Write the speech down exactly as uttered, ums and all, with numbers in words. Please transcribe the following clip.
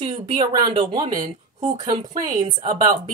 To be around a woman who complains about